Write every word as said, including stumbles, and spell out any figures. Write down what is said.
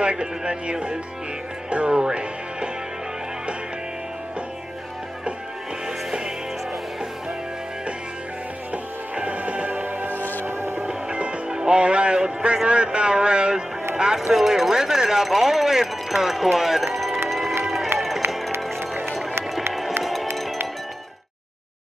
Like the venue is skiing great. All right, let's bring her in, Melrose. Absolutely ripping it up all the way from Kirkwood.